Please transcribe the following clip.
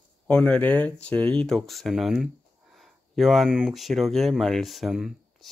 오늘의 제2독서는 요한묵시록의 말씀.